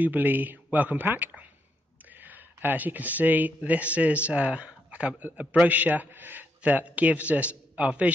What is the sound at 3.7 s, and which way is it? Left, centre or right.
A man's voice, right.